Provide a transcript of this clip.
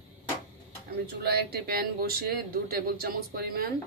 আমি চুলায় একটি প্যান বসিয়ে 2 টেবিল চামচ পরিমাণ।